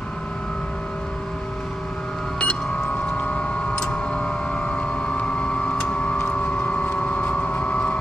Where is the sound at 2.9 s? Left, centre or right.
Left.